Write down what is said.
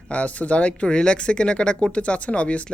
So যারা একটু রিল্যাক্সে কেনাকাটা করতে চাচ্ছেন, অবভিয়াসলি।